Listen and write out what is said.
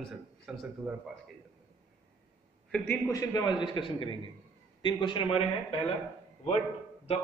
संसद के द्वारा पास किया जाता है। फिर तीन क्वेश्चन पे हम आज डिस्कशन करेंगे। तीन क्वेश्चन हमारे हैं। पहला, what the